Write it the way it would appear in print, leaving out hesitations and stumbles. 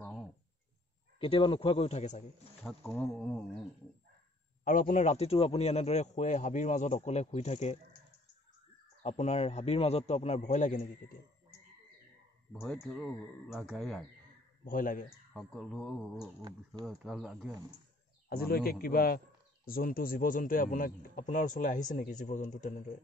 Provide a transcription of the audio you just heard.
পাওঁ। কেতিয়াবা নোখোৱাকৈও থাকে চাগে? থাকোঁ। আৰু আপোনাৰ ৰাতিটো আপুনি এনেদৰে শুৱে, হাবিৰ মাজত অকলে শুই থাকে, আপোনাৰ হাবিৰ মাজততো আপোনাৰ ভয় লাগে নেকি কেতিয়াবা? ভয়টো লাগে। ভয় লাগে। সকলো বিষয়তে লাগে। আজিলৈকে কিবা জন্তু, জীৱ জন্তুৱে আপোনাৰ ওচৰলৈ আহিছে নেকি, জীৱ জন্তু তেনেদৰে?